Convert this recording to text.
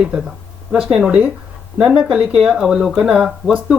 ನಡೀತದ. ಪ್ರಶ್ನೆ ನೋಡಿ, ನನ್ನ ಕಲಿಕೆಯ ಅವಲೋಕನ ವಸ್ತು.